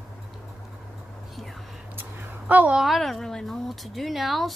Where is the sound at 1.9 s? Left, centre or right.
Right.